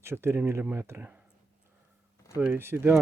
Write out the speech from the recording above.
4 мм. Тобто ідеально.